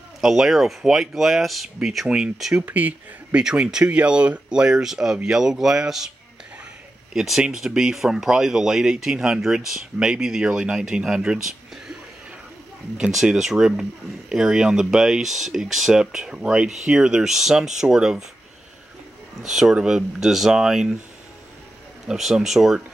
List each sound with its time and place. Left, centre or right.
0.2 s speech: centre
2.0 s speech: centre
2.6 s speech: right
3.3 s speech: centre
7.2 s speech: centre
13.1 s speech: centre
19.4 s speech: centre
22.0 s speech: centre